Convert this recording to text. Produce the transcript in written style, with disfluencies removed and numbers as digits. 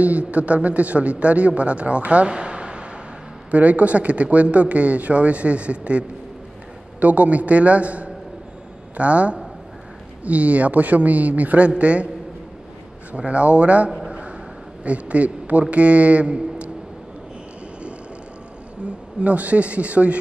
Totalmente solitario para trabajar, pero hay cosas que te cuento que yo a veces toco mis telas, ¿tá? Y apoyo mi frente sobre la obra, porque no sé si soy